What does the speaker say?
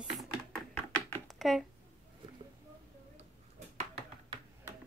Okay.